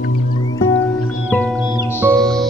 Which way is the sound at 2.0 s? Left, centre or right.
Centre.